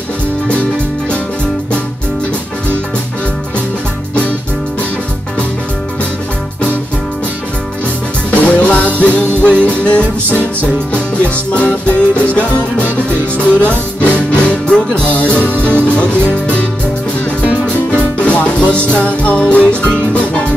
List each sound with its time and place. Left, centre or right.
8.3 s music: left
17.4 s music: right
18.2 s music: left